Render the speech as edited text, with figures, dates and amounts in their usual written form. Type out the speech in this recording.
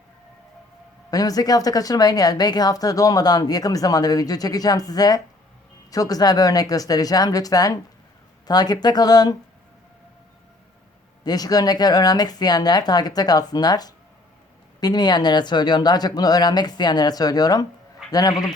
Önümüzdeki hafta kaçırmayın. Yani belki hafta dolmadan yakın bir zamanda bir video çekeceğim size. Çok güzel bir örnek göstereceğim. Lütfen takipte kalın. Değişik örnekler öğrenmek isteyenler takipte kalsınlar. Bilmeyenlere söylüyorum. Daha çok bunu öğrenmek isteyenlere söylüyorum. Zaten bunu